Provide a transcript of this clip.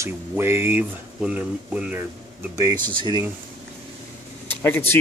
Wave when the base is hitting. I can see.